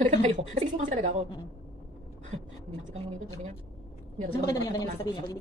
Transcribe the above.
Ayoko. Kasi gising kasi talaga ako. Hindi na kasi kami dito. Sabi niya. Hindi na Ano maganda niya ganyan sasabihin niya, pag hindi.